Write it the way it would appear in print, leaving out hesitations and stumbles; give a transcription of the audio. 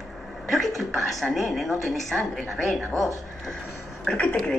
¿Pero qué te pasa, nene? No tenés sangre en la vena, vos. ¿Pero qué te crees?